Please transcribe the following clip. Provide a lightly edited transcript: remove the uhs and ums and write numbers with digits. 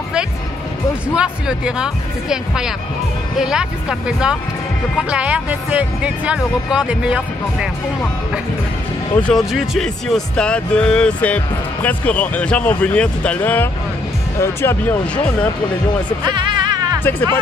En fait, aux joueurs sur le terrain, c'était incroyable. Et là, jusqu'à présent, je crois que la RDC détient le record des meilleurs supporters, pour moi. Aujourd'hui, tu es ici au stade, c'est presque, les gens vont venir tout à l'heure. Tu es habillé en jaune, hein, pour les Lions. C'est que c'est pas